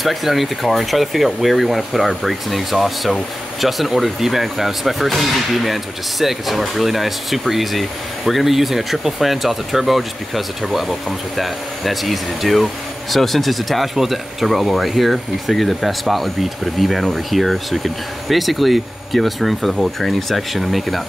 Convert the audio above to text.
Inspect it underneath the car and try to figure out where we want to put our brakes and exhaust. So Justin ordered V-band clamps. It's my first time using V-bands, which is sick. It's gonna work really nice, super easy. We're gonna be using a triple flange off the turbo just because the turbo elbow comes with that, and that's easy to do. So since it's attachable to the turbo elbow right here, we figured the best spot would be to put a V-band over here so we could basically give us room for the whole tranny section and make it not